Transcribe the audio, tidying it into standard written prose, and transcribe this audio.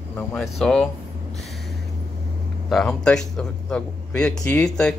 Não, mas só. Tá, vamos testar. Ver aqui, tá.